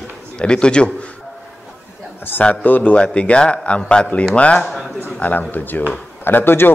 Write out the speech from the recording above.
Jadi 7. 1, 2, 3, 4, 5, 6, 7. Ada 7.